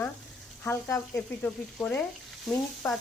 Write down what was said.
হালকা এপিট ওপিট করে মিনিট 5।